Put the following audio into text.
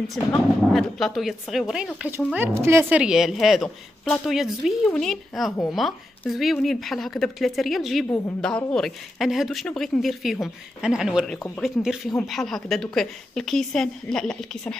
تما هاد البلاطويات الصغيورين لقيتهم غير ب 3 ريال. هادو بلاطويات زويونين، ها هما زويونين بحال هكذا ب 3 ريال، جيبوهم ضروري. أنا هادو شنو بغيت ندير فيهم؟ أنا غنوريكم. بغيت ندير فيهم بحال هكذا دوك الكيسان، لا لا الكيسان.